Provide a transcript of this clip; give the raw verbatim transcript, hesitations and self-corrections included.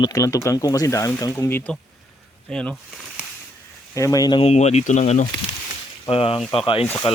Ko lang itong kangkong kasi daming kangkong dito. Ayan oh. Kaya may nangunguha dito ng ano, pang pakain sa.